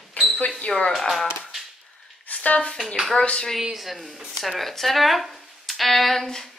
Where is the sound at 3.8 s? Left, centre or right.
Centre.